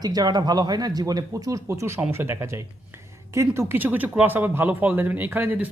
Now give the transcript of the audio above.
জায়গাটা ভালো হয় না, জীবনে প্রচুর প্রচুর সমস্যা দেখা যায়। কিন্তু কিছু কিছু ক্রস আবার ভালো ফল দেয়। যেমন এখানে যদি